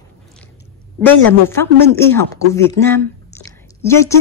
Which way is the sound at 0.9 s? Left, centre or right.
Centre.